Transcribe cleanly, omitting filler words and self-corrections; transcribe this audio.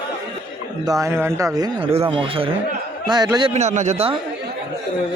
దాని వెంట అవి అడుగుదాం ఒకసారి. నా ఎట్లా చెప్పినారు నా జత?